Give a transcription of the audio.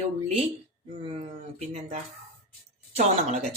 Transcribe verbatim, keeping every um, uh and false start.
ഉള്ളി, പിന്നെന്താ, ചുവന്ന മുളക്.